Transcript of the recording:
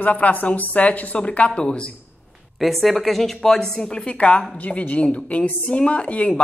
A fração 7 sobre 14. Perceba que a gente pode simplificar dividindo em cima e embaixo.